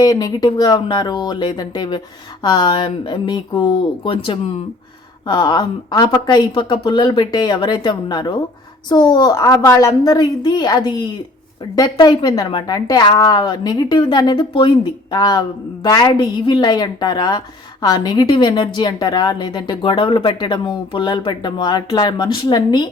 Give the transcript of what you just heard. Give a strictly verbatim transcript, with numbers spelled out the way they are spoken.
నెగిటివ్గా ఉన్నారో, లేదంటే ఆ, మీకు కొంచెం ఆ, ఆ పక్క ఈ పక్క పుల్లలు పెట్టే ఎవరైతే ఉన్నారో, సో ఆ వాళ్ళందరిది అది డెత్ అయిపోయింది అనమాట. అంటే ఆ నెగిటివ్ అనేది పోయింది. ఆ bad evil I అంటారా, ఆ నెగిటివ్ ఎనర్జీ అంటారా, లేదంటే గొడవలు పెట్టడము, పుల్లలు పెట్టడము, అట్లా మనుషులన్నీ.